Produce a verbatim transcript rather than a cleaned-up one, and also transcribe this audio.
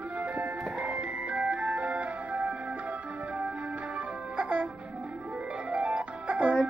Good.